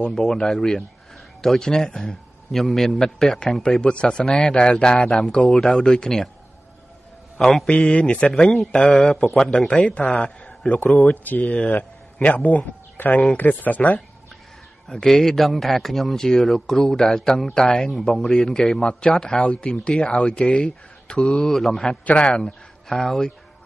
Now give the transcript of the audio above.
ប្អូនដែលរៀនដូច្នេះខ្ញុំមានមិត្តភក្តិខាងព្រះពុទ្ធសាសនាដែលដើរតាមគោលដៅដូចគ្នា។ អំពីនិស្សិតវិញតើពួកគាត់ដឹងទេថាលោកគ្រូជាអ្នកបួសខាងគ្រិស្តសាសនា? គេដឹងថាខ្ញុំជាលោកគ្រូដែលតឹងតែងបង្រៀនគេមកចត់ហើយទាមទារឲ្យគេធ្វើលំហាត់ច្រើនហើយ។